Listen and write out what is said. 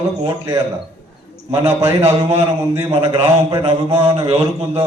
ఓట్లు వేయాల. మన పైన అభిమానం ఉంది, మన గ్రామం పైన అభిమానం ఎవరికి ఉందో.